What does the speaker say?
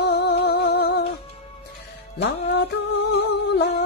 拉哆。